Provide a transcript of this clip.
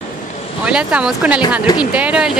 Hola, estamos con Alejandro Quintero, el